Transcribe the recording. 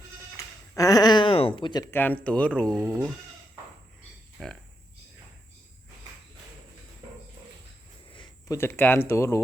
อ้าว ผู้จัดการตั๋วหรู ผู้จัดการตั๋วหรู